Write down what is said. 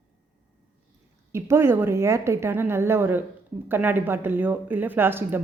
இப்போ இதை ஒரு ஏர் டைட்டான நல்ல ஒரு கண்ணாடி பாட்டில்லையோ இல்லை பிளாஸ்டிக்.